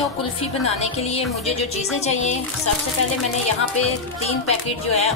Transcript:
तो कुल्फ़ी बनाने के लिए मुझे जो चीज़ें चाहिए, सबसे पहले मैंने यहाँ पे 3 पैकेट जो है।